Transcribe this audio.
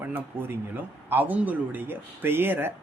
பண்ண போகிறீங்களோ அவங்களுடைய பெயரை